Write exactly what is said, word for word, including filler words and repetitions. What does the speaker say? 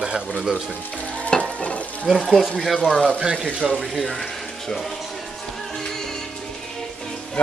To have one of those things. And then of course we have our uh, pancakes right over here. So.